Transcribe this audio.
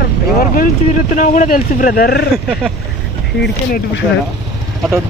ఎవరి గురించి తిరుగుతున్నావు కూడా తెలుసు బ్రదర్. వీడికే నెట్. అటు.